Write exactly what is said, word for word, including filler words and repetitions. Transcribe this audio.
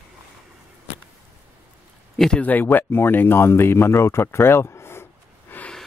It is a wet morning on the Monroe Truck Trail.